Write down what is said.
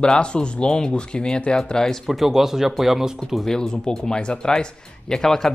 Braços longos que vêm até atrás, porque eu gosto de apoiar meus cotovelos um pouco mais atrás e aquela cadeira